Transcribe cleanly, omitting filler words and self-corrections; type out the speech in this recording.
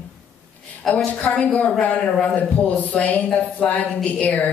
I watched Carmen go around and around the pole, swaying that flag in the air.